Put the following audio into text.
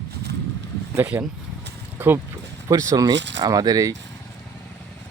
দেখেন, খুব পরিশ্রমী আমাদের এই।